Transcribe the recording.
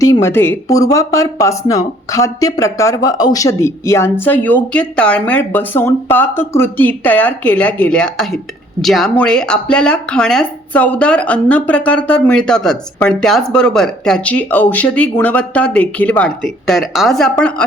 मध्ये पूर्वापारपासनं खाद्यप्रकार व औषधी यांचं योग्य ताळमेळ बसवून पाककृती तयार केल्या गेल्या आहेत, ज्यामुळे आपल्याला खाण्यास चवदार अन्न प्रकार तर मिळतातच, पण त्याचबरोबर त्याची औषधी गुणवत्ता देखील वाढते. तर आज आपण